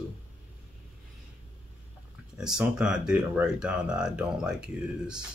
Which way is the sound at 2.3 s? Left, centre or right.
Centre.